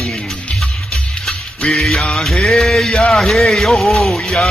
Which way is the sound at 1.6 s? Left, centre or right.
Left.